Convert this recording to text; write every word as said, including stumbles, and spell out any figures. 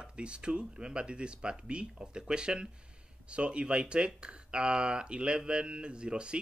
These two, remember this is part B of the question. So if I take uh, eleven oh six.